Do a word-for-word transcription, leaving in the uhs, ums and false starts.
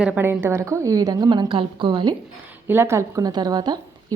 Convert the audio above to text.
పడేంత వరకు ఈ విధంగా మనం కలుపుకోవాలి. ఇలా కలుపుకున్న తర్వాత.